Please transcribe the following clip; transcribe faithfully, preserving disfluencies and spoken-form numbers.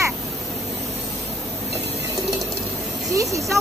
洗一洗消。